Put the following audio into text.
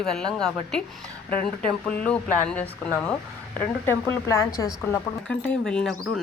వెళ్ళం కాబట్టి రెండు టెంపుళ్ళు ప్లాన్ చేసుకున్నాము. రెండు టెంపుల్ ప్లాన్ చేసుకున్నప్పుడు సెకండ్ టైం వెళ్ళినప్పుడు.